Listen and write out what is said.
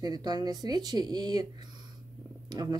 Ритуальные свечи, и в